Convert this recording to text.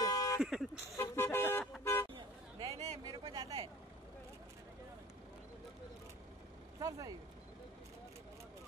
नहीं नहीं, मेरे को ज्यादा है सर, सही।